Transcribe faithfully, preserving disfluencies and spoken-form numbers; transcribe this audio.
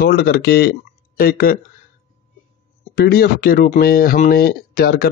Hold करके एक P D F के रूप में हमने तैयार कर।